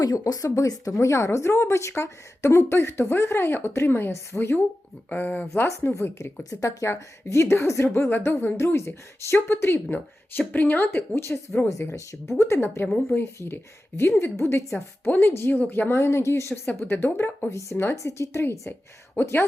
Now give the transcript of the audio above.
Особисто моя розробочка, тому той, хто виграє, отримає свою власну викрійку. Це так я відео зробила довгим. Друзі, що потрібно, щоб прийняти участь в розіграші? Бути на прямому ефірі. Він відбудеться в понеділок. Я маю надію, що все буде добре, о 18:30. От я